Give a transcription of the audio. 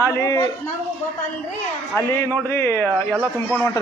ಅಲ್ಲಿ ನಮಗೂ ಗೊತ್ತಲ್ರಿ. ಅಲ್ಲಿ ನೋಡ್ರಿ, ಎಲ್ಲ ತುಂಬ್ಕೊಂಡು ಹೊಂಟ್ರ.